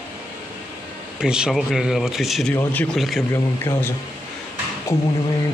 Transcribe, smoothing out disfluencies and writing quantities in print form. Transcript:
Pensavo che le lavatrici di oggi, quelle che abbiamo in casa comunemente.